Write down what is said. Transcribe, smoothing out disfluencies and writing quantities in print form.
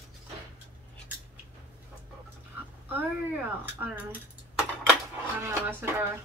Oh, I don't know. I don't know why I said oh.